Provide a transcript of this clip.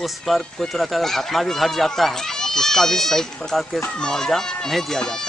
उस पर कोई तरह का अगर घटना भी घट जाता है उसका भी सही प्रकार के मुआवजा नहीं दिया जाता।